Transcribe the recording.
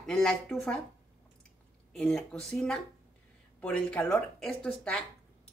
En la estufa, en la cocina, por el calor, esto está.